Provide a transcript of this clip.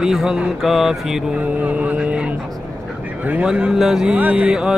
الكافرون. هو الذي.